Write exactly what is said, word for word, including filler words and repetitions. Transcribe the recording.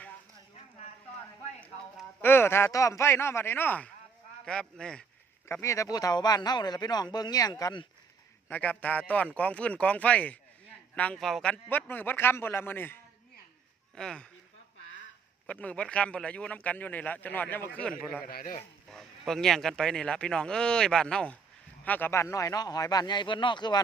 เออถ้าต้อมไฟเนาะบัดนี้เนาะ ครับนี่กับมีแต่ผู้เฒ่าบ้านเฮาเลยล่ะพี่น้องเบิ่งแย่งกัน นะครับถ้าต้อนกองฟืนกองไฟ นั่งเฝ้ากันเบิดมือเบิดคำพุ่นละมื้อนี้ เออ เบิดมือเบิดคำพุ่นละอยู่น้ำกันอยู่นี่ละจะนอนยามมื้อคืนพุ่นละ เบิ่งแย่งกันไปนี่ละพี่น้องเอ้ยบ้านเฮาเฮากับบ้านน้อยเนาะหอยบ้านใหญ่เพิ่นเนาะคือว่า